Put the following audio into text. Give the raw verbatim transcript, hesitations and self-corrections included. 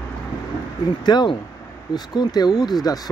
Então, os conteúdos da